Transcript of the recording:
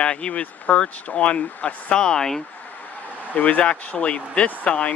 He was perched on a sign. It was actually this sign.